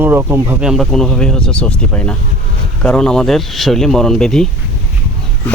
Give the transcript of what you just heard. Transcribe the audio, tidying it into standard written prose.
রকমভাবে আমরা কোনোভাবেই হচ্ছে স্বস্তি পাই না, কারণ আমাদের শরীরে মরণব্যাধি।